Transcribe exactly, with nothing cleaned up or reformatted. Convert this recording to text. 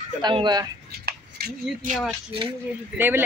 Tangwa. Debele.